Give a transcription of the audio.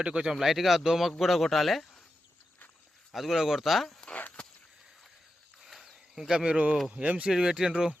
కొంచెం లైట్గా దోమకు కూడా కొట్టాలి, అది కూడా కొడతా. ఇంకా మీరు ఏం సీడ్ పెట్టిండ్రు?